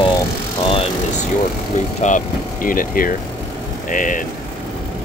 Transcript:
On this York rooftop unit here, and